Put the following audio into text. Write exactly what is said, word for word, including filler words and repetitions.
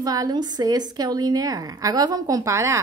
Vale um sexto, que é o linear. Agora, vamos comparar?